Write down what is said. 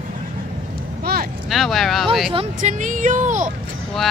Right. Now where are we? Welcome to New York. Wow.